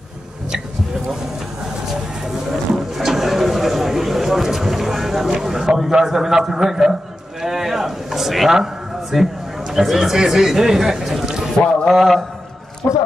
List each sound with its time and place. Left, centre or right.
2.2 s a sound: centre
5.8 s a man's voice: centre
7.4 s a sound: centre
9.1 s a man's voice: centre
11.6 s a man's voice: left
11.9 s a man's voice: centre